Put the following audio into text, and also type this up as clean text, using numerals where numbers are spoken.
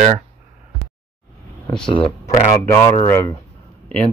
This is a proud daughter of